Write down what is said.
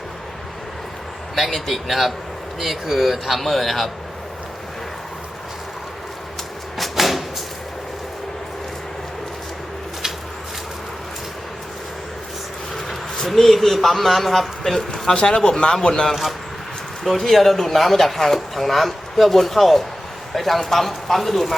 Magnetic นะครับ นี่คือ timer นะครับ ส่วนนี่คือปั๊มน้ำนะครับ เป็นเขาใช้ระบบน้ำวนนะครับ โดยที่เราจะดูดน้ำมาจากทางถังน้ำเพื่อวนเข้าไปทางปั๊ม ปั๊มจะดูดมา